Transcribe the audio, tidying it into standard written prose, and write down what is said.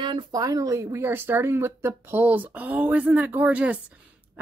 And finally, we are starting with the pulls. Oh, isn't that gorgeous?